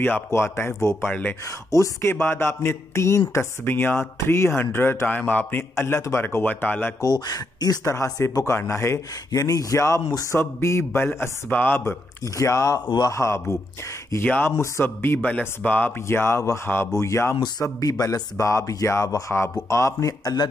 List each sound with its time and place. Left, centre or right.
0.0 s speech: left
1.7 s speech: left
6.4 s speech: left
7.0 s speech: left
7.8 s speech: left
9.3 s speech: left
12.4 s speech: left
15.2 s speech: left
17.7 s speech: left